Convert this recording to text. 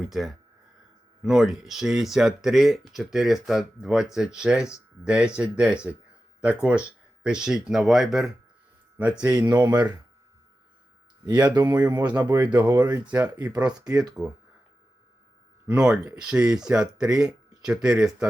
063 426 10 10. Також пишіть на Viber на цей номер. Я думаю, можна буде договоритися і про скидку. 063 400.